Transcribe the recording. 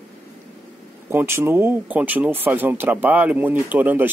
Continuo fazendo trabalho, monitorando as